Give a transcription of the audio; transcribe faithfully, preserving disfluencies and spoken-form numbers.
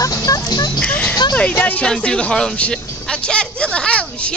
Wait, now you gotta Trying to do the Harlem shit. I'm trying to do the Harlem Shake.